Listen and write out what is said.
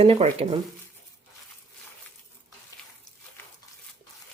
തന്നെ കുഴക്കണം.